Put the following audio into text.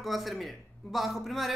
Que va a ser, miren, bajo primario.